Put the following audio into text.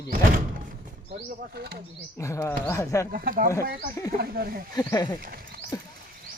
હા. ગામમાં એક જ કારીગર છે.